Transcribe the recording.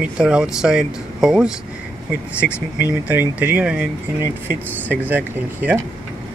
Outside hose with 6 mm interior, and it fits exactly in here.